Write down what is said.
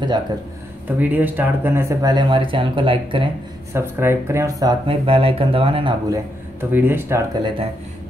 पर जाकर। तो वीडियो स्टार्ट करने से पहले हमारे चैनल को लाइक करें, सब्सक्राइब करें और साथ में बेल आइकन दबाना ना भूलें। तो वीडियो स्टार्ट कर लेते हैं।